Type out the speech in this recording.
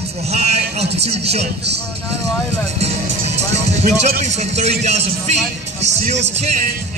For high altitude jumps. When jumping from 30,000 feet, seals can